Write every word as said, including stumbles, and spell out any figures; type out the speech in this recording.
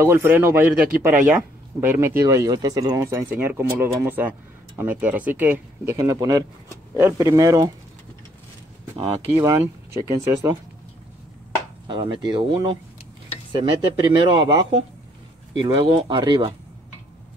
Luego el freno va a ir de aquí para allá, va a ir metido ahí. Ahorita se los vamos a enseñar cómo los vamos a, a meter. Así que déjenme poner el primero. Aquí van, chéquense esto. Ahí va metido uno. Se mete primero abajo y luego arriba.